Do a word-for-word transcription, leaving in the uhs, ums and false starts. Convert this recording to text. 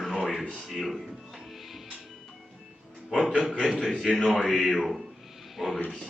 Мною силы. Отаке то Зіновію Олексію.